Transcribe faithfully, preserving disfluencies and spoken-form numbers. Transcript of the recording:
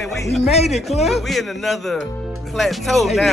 We, We made it, Cliff. We in another plateau now.